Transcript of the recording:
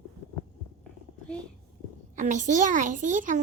เฮ้ย เอาใหม่ซิเอาใหม่ซิทำ